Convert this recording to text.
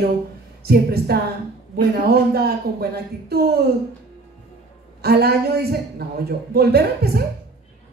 Siempre está buena onda, con buena actitud. Al año dice, no, yo, volver a empezar.